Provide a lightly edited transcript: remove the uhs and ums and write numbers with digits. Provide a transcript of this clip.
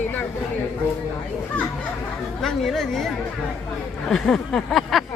นั่งนี่เลยพี่